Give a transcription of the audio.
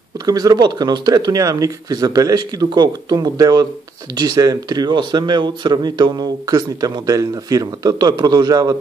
От към изработка на острието нямам никакви забележки, доколкото моделът G738 е от сравнително късните модели на фирмата. Той продължава.